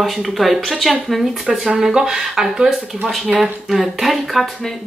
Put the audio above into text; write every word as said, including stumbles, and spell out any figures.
Właśnie tutaj przeciętny, nic specjalnego, ale to jest taki właśnie delikatny,